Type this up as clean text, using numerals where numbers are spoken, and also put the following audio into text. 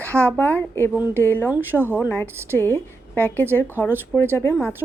খাবার এবং day long সহ নাইট স্টে প্যাকেজের খরচ পড়ে যাবে মাত্র।